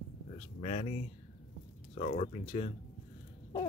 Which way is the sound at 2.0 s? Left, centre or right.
Left.